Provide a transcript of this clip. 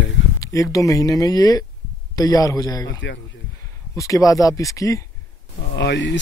1-2 महीने में ये तैयार हो जाएगा। तैयार हो जाएगा। उसके बाद आप इसकी।